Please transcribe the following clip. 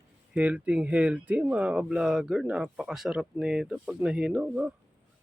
Healthy healthy mga ka-vlogger, napakasarap nito pag nahinog, oh.